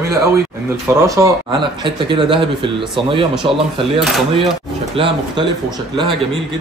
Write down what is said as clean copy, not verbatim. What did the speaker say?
جميلة قوي ان الفراشة معانا حتة كده ذهبي في الصينية، ما شاء الله مخليه الصينية شكلها مختلف وشكلها جميل جدا.